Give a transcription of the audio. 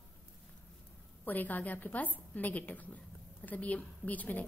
और एक आ गया आपके पास नेगेटिव में, मतलब ये बीच में।